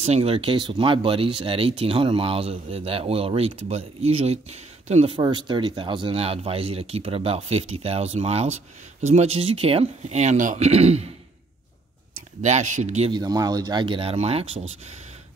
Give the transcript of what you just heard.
Singular case with my buddies at 1,800 miles, that oil reeked, but usually within the first 30,000, I advise you to keep it about 50,000 miles as much as you can, and that should give you the mileage I get out of my axles.